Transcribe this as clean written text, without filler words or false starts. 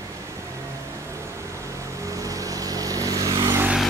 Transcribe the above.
(no speech)